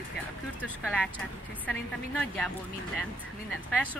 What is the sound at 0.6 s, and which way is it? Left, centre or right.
Speech, centre.